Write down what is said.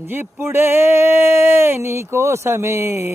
ఇప్పుడే నీ కోసమే.